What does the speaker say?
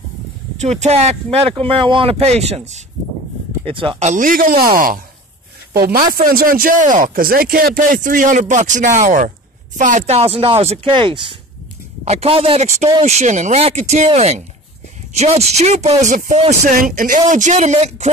To attack medical marijuana patients. It's a illegal law. But my friends are in jail because they can't pay $300 an hour, $5,000 a case. I call that extortion and racketeering. Judge Chupa is enforcing an illegitimate